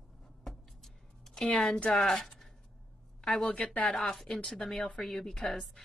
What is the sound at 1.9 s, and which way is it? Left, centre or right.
Speech, centre.